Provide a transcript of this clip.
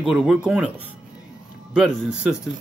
Go to work on us. Brothers and sisters.